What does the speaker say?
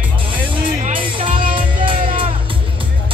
Ahí está la bandera.